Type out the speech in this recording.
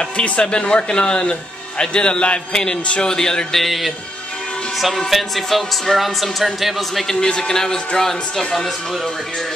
A piece I've been working on. I did a live painting show the other day. Some fancy folks were on some turntables making music, and I was drawing stuff on this wood over here.